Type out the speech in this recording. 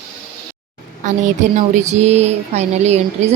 आणि इथे नवरीची finally entry.